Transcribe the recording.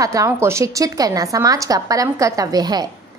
छात्राओं को शिक्षित करना समाज का परम कर्तव्य है।